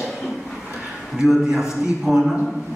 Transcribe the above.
Διότι αυτή η εικόνα